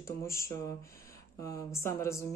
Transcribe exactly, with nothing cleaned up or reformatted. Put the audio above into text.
Тому що ви самі розумієте,